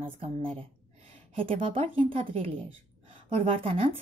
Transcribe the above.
ազգանունները։ Հետևաբար ենթադրելի էր, որ Վարդանանցը։